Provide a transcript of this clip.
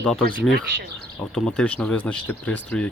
Додаток зміг автоматично визначити пристрої,